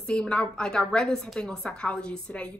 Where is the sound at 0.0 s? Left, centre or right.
Centre.